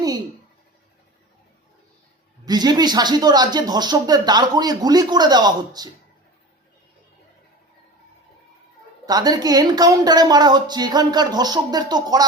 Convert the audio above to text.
BJP শাসিত রাজ্যে ধর্ষকদের দাঁড় করিয়ে গুলি করে দেওয়া হচ্ছে, তাদেরকে এনকাউন্টারে মারা হচ্ছে। এখানকার ধর্ষকদের তো করা।